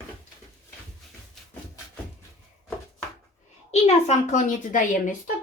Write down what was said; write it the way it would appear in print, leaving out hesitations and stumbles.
I na sam koniec dajemy